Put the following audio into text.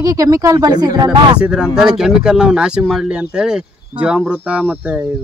Chemical ಬಳಸಿದ್ರಲ್ಲ ಅಂತೇಳಿ chemical ನಾವು ನಾಶ ಮಾಡ್ಲಿ ಅಂತೇಳಿ ಜೀವಾಮೃತ ಮತ್ತೆ.